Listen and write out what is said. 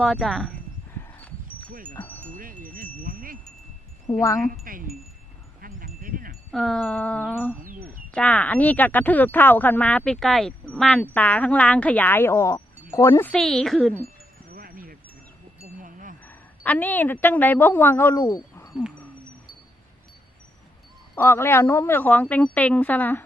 บ่จ้ะ หวง เออ จ้า อันนี้ก็กระทืบเท้าคันหมาไปใกล้ ม่านตาข้างล่างขยายออก ขนซี่ขึ้น แต่ว่าอันนี้แบบบ่ห่วงเนาะ อันนี้จั่งใดบ่ห่วงเอาลูก ออกแล้วนมเจ้าของเต็งๆ ซะนะ